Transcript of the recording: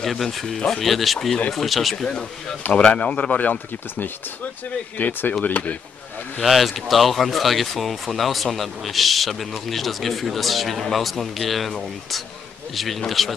Geben für jedes Spiel und Freundschaftsspiel. Aber eine andere Variante gibt es nicht. GC oder YB? Ja, es gibt auch Anfragen von Ausland, aber ich habe noch nicht das Gefühl, dass ich will im Ausland gehen und ich will in der Schweiz.